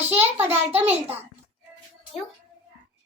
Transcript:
असे पदार्थ मिळतात.